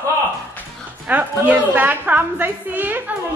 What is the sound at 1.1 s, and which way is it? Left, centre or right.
A woman's voice, right.